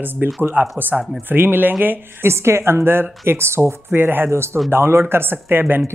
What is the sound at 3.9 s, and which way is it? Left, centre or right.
A woman's voice, right.